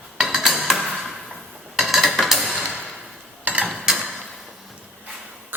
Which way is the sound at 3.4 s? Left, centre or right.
Right.